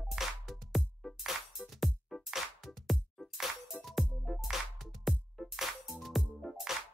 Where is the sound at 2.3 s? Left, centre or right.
Centre.